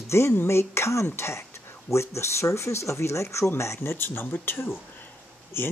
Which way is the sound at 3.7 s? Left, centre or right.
Left.